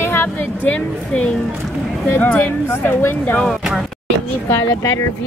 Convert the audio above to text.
They have the dim thing that dims the window. We've got a better view.